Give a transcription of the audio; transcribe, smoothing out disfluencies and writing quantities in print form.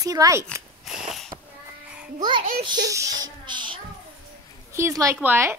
He like? What is this? He's like what?